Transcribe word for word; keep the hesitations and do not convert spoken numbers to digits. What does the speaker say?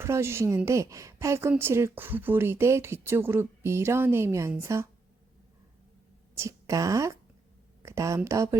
풀어주시는데 팔꿈치를 구부리되 뒤쪽으로 밀어내면서 직각, 그 다음 더블.